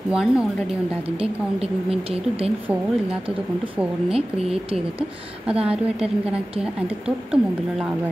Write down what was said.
1 already ഉണ്ട്, അതിന്റെ count increment ചെയ്തു. Then 4 ഇല്ലാത്തത് കൊണ്ട് 4നെ ക്രിയേറ്റ് ചെയ്തിട്ട് അത് ആരുമായിട്ടായിരിക്കും കണക്ട് ചെയ്യുക? അതിന്റെ തൊട്ട് മുമ്പിലുള്ള ആളുമായിട്ട്.